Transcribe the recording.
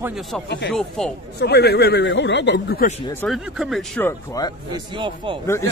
Upon yourself, it's your fault. So wait, hold on. I've got a good question here. So if you commit shirk, right? It's your fault. No, it's